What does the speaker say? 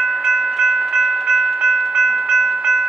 (no speech)